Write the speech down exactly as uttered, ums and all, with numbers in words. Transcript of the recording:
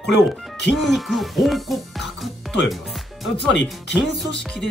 これを筋肉包骨格と呼びます。つまり筋組織で。